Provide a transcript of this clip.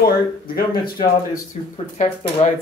The government's job is to protect the rights.